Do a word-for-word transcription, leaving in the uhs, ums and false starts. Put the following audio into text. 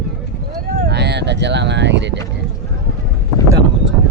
ఆయన అంటే జిల్లా నాగిరెడ్డి అంటే.